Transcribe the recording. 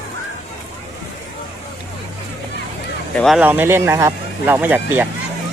แต่ว่าเราไม่เล่นนะครับ เราไม่อยากเปียก